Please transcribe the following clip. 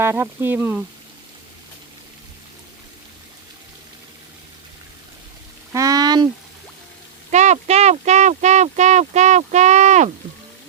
ลาทับทิม ฮาน กาบกาบกาบกาบกาบกาบกาบ